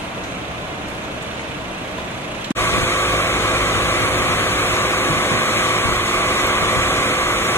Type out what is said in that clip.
(no speech)